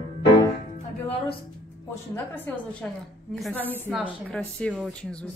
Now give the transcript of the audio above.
А Беларусь очень, да, красивое звучание? Не сравнить с нашими. Красиво очень звучит.